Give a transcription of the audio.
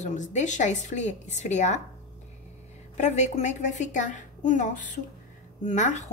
Vamos deixar esfriar para ver como é que vai ficar o nosso marrom.